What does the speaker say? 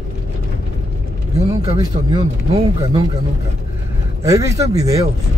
Yo nunca he visto ni uno, nunca, nunca, nunca. He visto en videos.